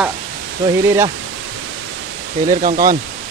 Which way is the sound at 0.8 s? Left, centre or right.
Centre.